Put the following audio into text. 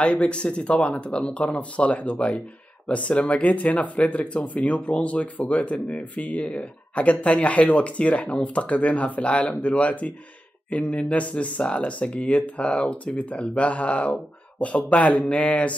اي big city طبعا هتبقى المقارنة في صالح دبي. بس لما جيت هنا في فريدريكتون في نيو برونزويك فوجئت ان في حاجات تانية حلوة كتير إحنا مفتقدينها في العالم دلوقتي، ان الناس لسه على سجيتها وطيبة قلبها وحبها للناس.